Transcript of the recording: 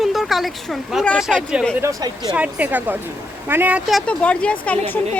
সুন্দর কালেকশন, পুরাটা জুড়ে 60 টাকা গজ, মানে এত এত গর্জিয়াস কালেকশন।